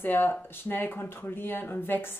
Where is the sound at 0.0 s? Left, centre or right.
Left.